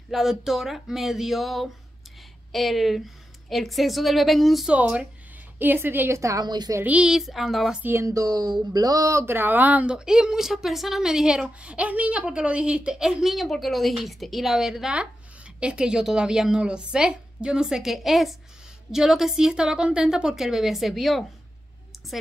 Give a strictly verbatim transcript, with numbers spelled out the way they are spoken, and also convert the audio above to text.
La doctora me dio el, el sexo del bebé en un sobre. Y ese día yo estaba muy feliz, andaba haciendo un vlog, grabando. Y muchas personas me dijeron, es niña porque lo dijiste, es niño porque lo dijiste. Y la verdad es que yo todavía no lo sé, yo no sé qué es. Yo lo que sí estaba contenta porque el bebé se vio. Se